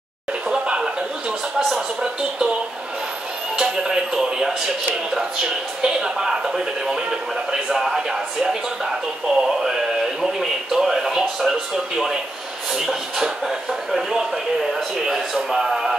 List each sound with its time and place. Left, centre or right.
0.5 s chuckle: right
2.0 s speech: centre
3.5 s speech: centre
9.3 s speech: centre
14.7 s speech: centre